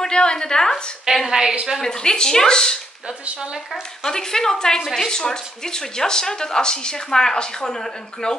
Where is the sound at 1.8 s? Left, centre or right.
Left.